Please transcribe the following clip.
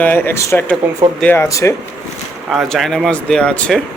Extra একটা comfort দেওয়া আছে আর জায়নামাজ দেওয়া আছে।